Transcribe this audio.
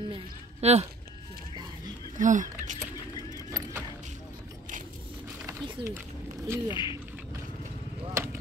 เออ นี่คือเรือ